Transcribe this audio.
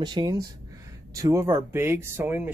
Machines, two of our big sewing machines.